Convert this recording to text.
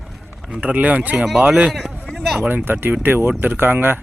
100லேயே வந்துச்சுங்க பாலு. பாலையும் தட்டி விட்டு ஓட்டு இருக்காங்க.